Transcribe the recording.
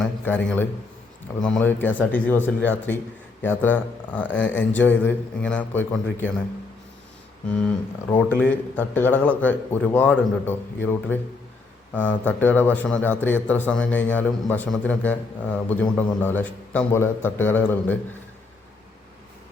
കാര്യങ്ങൾ. അപ്പോൾ നമ്മൾ KSRTC ബസ്സിൽ രാത്രി യാത്ര എൻജോയ് ചെയ്ത് ഇങ്ങനെ പോയിക്കൊണ്ടിരിക്കുകയാണ്. റോട്ടിൽ തട്ടുകടകളൊക്കെ ഒരുപാടുണ്ട് കേട്ടോ. ഈ റൂട്ടിൽ തട്ടുകട ഭക്ഷണം രാത്രി എത്ര സമയം കഴിഞ്ഞാലും ഭക്ഷണത്തിനൊക്കെ ബുദ്ധിമുട്ടൊന്നും ഉണ്ടാവില്ല. ഇഷ്ടം പോലെ തട്ടുകടകളുണ്ട്.